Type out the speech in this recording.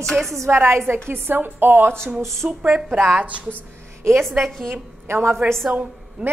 Esses varais aqui são ótimos, super práticos. Esse daqui é uma versão